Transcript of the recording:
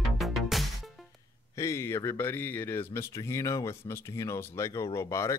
Hey everybody, it is Mr. Hino with Mr. Hino's Lego Robotics.